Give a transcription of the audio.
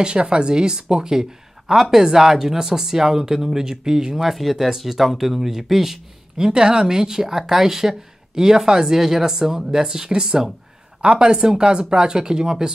A fazer isso porque, apesar de no eSocial não ter número de PIS, no FGTS Digital não ter número de PIS, internamente a Caixa ia fazer a geração dessa inscrição. Apareceu um caso prático aqui de uma pessoa.